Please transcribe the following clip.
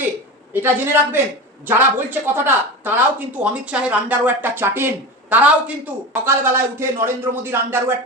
এটা জেনে রাখবেন, যারা বলছে কথাটা তারাও কিন্তু অমিত শাহের আন্ডারওয়্যারটা চাটেন, তারাও কিন্তু সকালবেলায় উঠে নরেন্দ্র মোদীর আন্ডারওয়্যার।